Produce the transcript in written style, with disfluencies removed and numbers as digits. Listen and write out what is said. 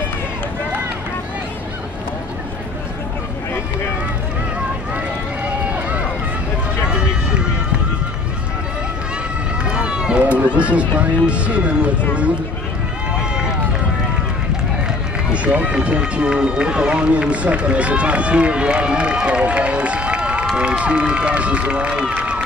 However, this is Brian Seaman with the lead. Michelle content to work along in second as the top three of the automatic qualifiers, and Seaman crosses the line.